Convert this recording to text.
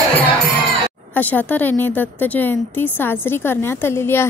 अशा तऱ्हेने दत्त जयंती साजरी करण्यात आलेली आहे.